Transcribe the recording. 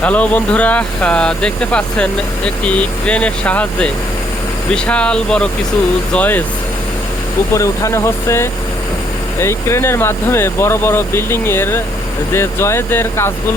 Hello বন্ধুরা, দেখতে পাচ্ছেন একটি ক্রেনের সাহায্যে বিশাল বড় কিছু জয়েজ উপরে উঠানো হচ্ছে। এই ক্রেনের মাধ্যমে বড় বড় বিল্ডিংয়ের যে জয়েজের কাজগুলো।